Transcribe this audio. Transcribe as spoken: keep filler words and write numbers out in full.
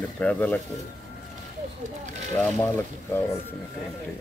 పేదలకు, గ్రామాలకు కావాల్సినటువంటి.